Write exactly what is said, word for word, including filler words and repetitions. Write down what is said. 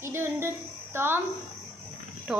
இது வந்து டாம்.